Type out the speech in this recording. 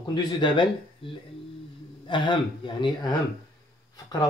ندوزو دابا الأهم، يعني اهم فقره.